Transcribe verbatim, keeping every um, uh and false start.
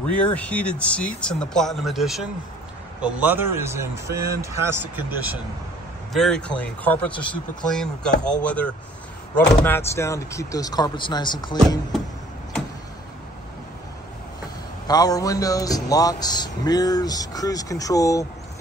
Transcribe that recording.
Rear heated seats in the Platinum Edition. The leather is in fantastic condition. Very clean. Carpets are super clean. We've got all-weather rubber mats down to keep those carpets nice and clean. Power windows, locks, mirrors, cruise control.